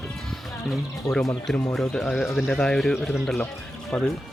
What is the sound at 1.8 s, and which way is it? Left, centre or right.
Speech, centre.